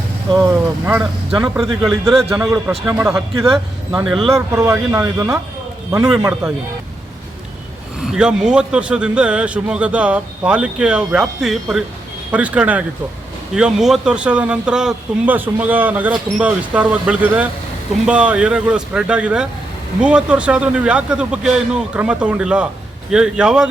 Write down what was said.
ಜನಪ್ರತಿನಿಧಿಗಳಿದ್ದರೆ ಜನಗಳು ಪ್ರಶ್ನೆ ಮಾಡೋ ಹಕ್ಕಿದೆ. ನಾನು ಎಲ್ಲರ ಪರವಾಗಿ ನಾನು ಇದನ್ನು ಮನವಿ ಮಾಡ್ತಾ ಇದ್ದೀನಿ. ಈಗ 30 ವರ್ಷದಿಂದ ಶಿವಮೊಗ್ಗದ ಪಾಲಿಕೆಯ ವ್ಯಾಪ್ತಿ ಪರಿಷ್ಕರಣೆ ಆಗಿತ್ತು. ಈಗ 30 ವರ್ಷದ ನಂತರ ತುಂಬ ಶಿವಮೊಗ್ಗ ನಗರ ತುಂಬ ವಿಸ್ತಾರವಾಗಿ ಬೆಳೆದಿದೆ, ತುಂಬ ಏರಿಯಾಗಳು ಸ್ಪ್ರೆಡ್ ಆಗಿದೆ. 30 ವರ್ಷ ಆದರೂ ನೀವು ಯಾಕೆ ಅದ್ರ ಬಗ್ಗೆ ಇನ್ನೂ ಕ್ರಮ ತಗೊಂಡಿಲ್ಲ? ಯಾವಾಗ?